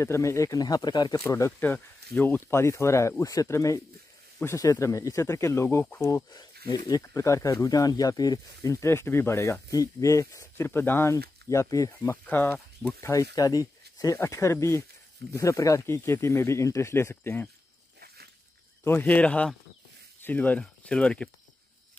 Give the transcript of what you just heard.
क्षेत्र में एक नया प्रकार के प्रोडक्ट जो उत्पादित हो रहा है, उस क्षेत्र में इस क्षेत्र के लोगों को एक प्रकार का रुझान या फिर इंटरेस्ट भी बढ़ेगा कि वे सिर्फ धान या फिर मक्का, भुट्टा इत्यादि से हटकर भी दूसरे प्रकार की खेती में भी इंटरेस्ट ले सकते हैं। तो ये रहा सिल्वर के।